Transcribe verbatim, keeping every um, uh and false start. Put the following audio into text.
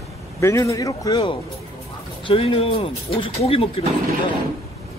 메뉴는 이렇고요. 저희는 오직 고기 먹기로 했습니다.